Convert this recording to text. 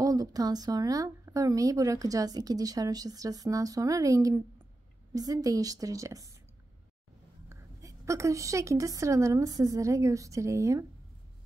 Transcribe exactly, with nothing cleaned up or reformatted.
Olduktan sonra örmeyi bırakacağız. İki diş haroşa sırasından sonra rengimizi değiştireceğiz. Bakın şu şekilde sıralarımı sizlere göstereyim.